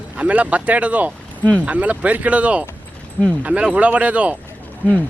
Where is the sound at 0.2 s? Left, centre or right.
Centre.